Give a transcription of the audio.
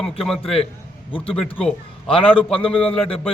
ముఖ్యమంత్రి, గుర్తుపెట్టుకో. ఆనాడు 1970.